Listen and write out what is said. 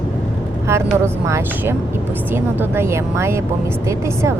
Гарно розмащуємо і постійно додаємо, має поміститися.